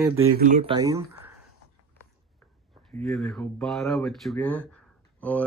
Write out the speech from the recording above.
देख लो टाइम, ये देखो 12 बज चुके हैं। और।